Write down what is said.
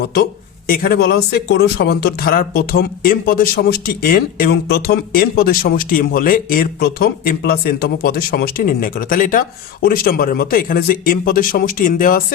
মতো এখানে বলা হচ্ছে কোনো সমান্তর ধারার প্রথম এম পদের সমষ্টি এন এবং প্রথম এন পদের সমষ্টি এম হলে এর প্রথম M plus N তম পদের সমষ্টি নির্ণয় করো। তাহলে এটা 19 নম্বরের মতো, এখানে যে এম পদের সমষ্টি এন দেওয়া আছে।